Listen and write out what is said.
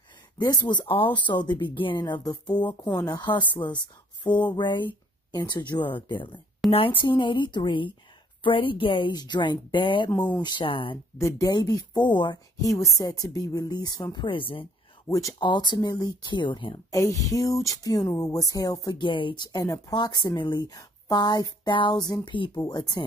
This was also the beginning of the Four Corner Hustlers' foray into drug dealing. In 1983, Freddie Gage drank bad moonshine the day before he was set to be released from prison, which ultimately killed him. A huge funeral was held for Gage and approximately 5,000 people attended.